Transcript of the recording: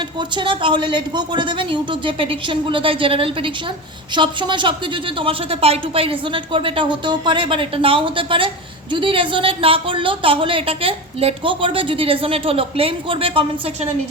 করছে না, তাহলে let go করে দেবেন। ইউটিউব যে প্রেডিকশনগুলো দেয়, জেনারেল প্রেডিকশন, সবসময় সব কিছু যে তোমার সাথে পাই টু পাই রেজোনেট করবে এটা হতেও পারে, এবার এটা নাও হতে পারে। যদি রেজোনেট না করলো তাহলে এটাকে let go করবে, যদি রেজোনেট হলো ক্লেম করবে। কমেন্ট সেকশনে নিজে।